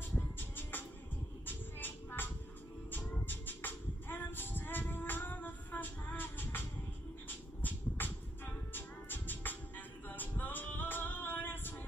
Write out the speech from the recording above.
And I'm standing on the front line. And the Lord has made.